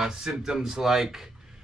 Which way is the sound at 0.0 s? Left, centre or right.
Centre.